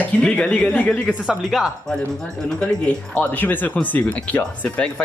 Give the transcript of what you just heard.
Liga, liga, liga, liga. Você sabe ligar? Olha, eu nunca liguei. Ó, deixa eu ver se eu consigo. Aqui, ó. Você pega e faz.